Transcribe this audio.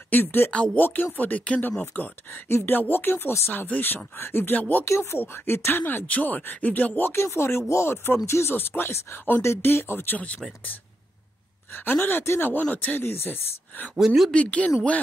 If they are working for the kingdom of God, if they are working for salvation, if they are working for eternal joy, if they are working for reward from Jesus Christ on the day of judgment. Another thing I want to tell you is this. When you begin well,